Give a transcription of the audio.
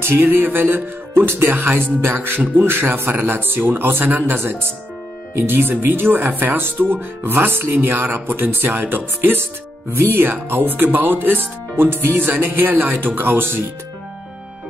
Materiewelle und der Heisenbergschen Unschärferelation auseinandersetzen. In diesem Video erfährst du, was linearer Potentialtopf ist, wie er aufgebaut ist und wie seine Herleitung aussieht.